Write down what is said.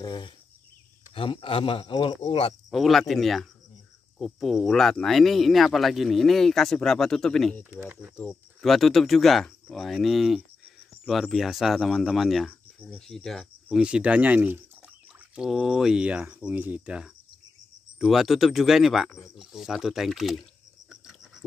Hama ulat. Oh, ulat ini ya. Kupu ulat. Nah, ini apa lagi nih? Ini kasih berapa tutup ini? Ini dua tutup. Dua tutup juga. Wah, ini luar biasa teman-teman ya. Fungisida. Fungisidanya ini. Oh iya, fungisida. Dua tutup juga ini Pak. Dua tutup. Satu tangki.